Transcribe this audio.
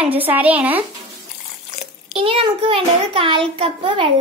പഞ്ചസാരയാണ്. ഇനി നമുക്ക് വേണ്ടത് 1/4 കപ്പ്.